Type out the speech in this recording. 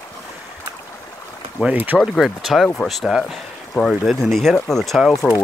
Well, he tried to grab the tail for a start, Bro did, and he had it for the tail for a